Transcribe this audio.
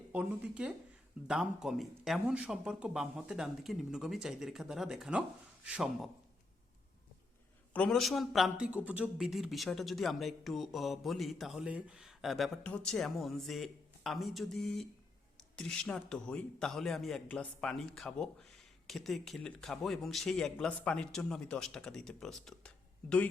অন্যদিকে দাম কমে, এমন সম্পর্ক বাম হতে ডান দিকে নিম্নগামী চাহিদা রেখা দ্বারা দেখানো সম্ভব। ক্রমহ্রাসমান প্রান্তিক উপযোগ বিধির বিষয়টা যদি আমরা একটু বলি, তাহলে ব্যাপারটা হচ্ছে এমন যে আমি যদি তৃষ্ণার্ত হই তাহলে আমি এক গ্লাস পানি খাবো, খেতে খাবো এবং সেই এক গ্লাস পানির জন্য আমি 10 টাকা দিতে প্রস্তুত। দুই